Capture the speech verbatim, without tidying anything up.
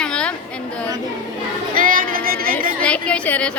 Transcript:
ഞങ്ങൾ എന്തുവാ, like, share.